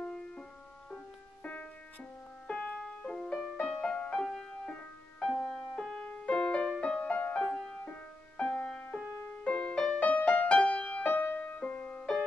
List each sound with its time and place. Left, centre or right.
0.1 s music: centre
7.4 s music: centre; by 11.6 s left
11.6 s music: centre